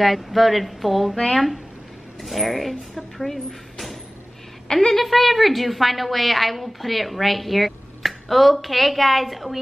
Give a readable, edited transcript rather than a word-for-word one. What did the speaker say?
Guys voted full glam. There is the proof. And then if I ever do find a way, I will put it right here. Okay guys, we